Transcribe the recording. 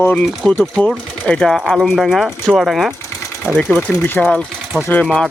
কুতুবপুর, এটা আলমডাঙ্গা, চুয়াডাঙ্গা। আর দেখতে পাচ্ছেন বিশাল ফসলের মাঠ।